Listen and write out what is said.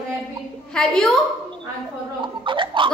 Rabbit. Have you? R for rocket.